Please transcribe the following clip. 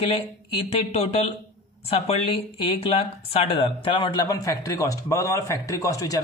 केले. इथे टोटल सापडली 1,60,000. त्याला म्हटलं आपण फॅक्टरी कॉस्ट. बघा, तुम्हाला फॅक्टरी कॉस्ट विचार.